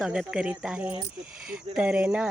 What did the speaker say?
स्वागत करीत आहे. तर आहे ना.